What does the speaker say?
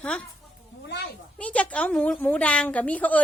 ฮะ หมูไล่บ่ มีจักเอาหมูด่างก็มีเขาเอิ้น